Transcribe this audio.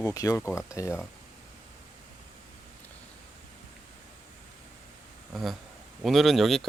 귀여울 것 같아요. 오늘은 여기까지.